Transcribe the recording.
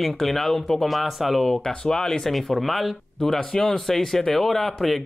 Inclinado un poco más a lo casual y semiformal. Duración 6-7 horas.